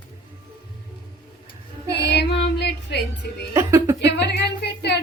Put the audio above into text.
ఏం omelette friends ఇది? ఎవరు కనిపెట్టాడు?